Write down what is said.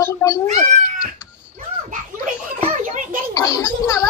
No, you weren't getting.